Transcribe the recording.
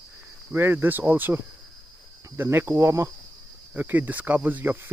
Wear this also, the neck warmer. Okay, this covers your